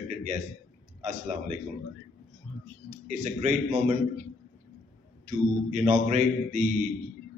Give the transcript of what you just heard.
Guests, Assalamu alaikum. It's a great moment to inaugurate the